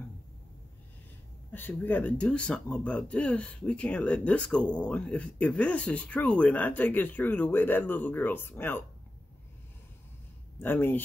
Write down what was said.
I said, we got to do something about this. We can't let this go on. If this is true, and I think it's true the way that little girl smelled. I mean,